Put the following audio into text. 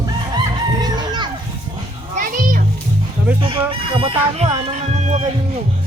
Daddy! Sabi ko pa, kabataan mo, anong nangunguha kayo ninyo?